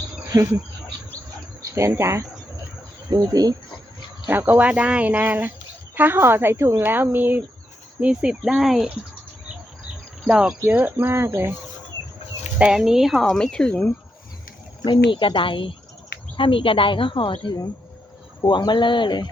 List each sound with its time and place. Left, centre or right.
0.3 s speech: right
2.0 s speech: right
3.1 s speech: right
4.3 s speech: right
8.0 s speech: centre
10.2 s speech: centre
10.7 s speech: right
12.5 s speech: centre
13.5 s speech: centre
14.8 s a woman's voice: left
18.4 s speech: left